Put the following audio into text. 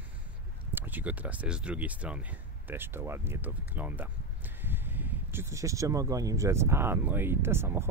Widzicie go teraz też z drugiej strony. Też to ładnie to wygląda. Czy coś jeszcze mogę o nim rzec? A, no i te samochody.